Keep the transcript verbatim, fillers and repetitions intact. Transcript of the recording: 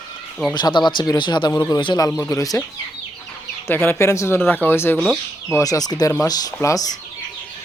এবং সাদা বাচ্চা বের হয়েছে, সাদা মুরগি রয়েছে, লাল মুরগি রয়েছে। তো এখানে প্যারেন্টসের জন্য রাখা হয়েছে এগুলো। বয়স আজকে দেড় মাস প্লাস।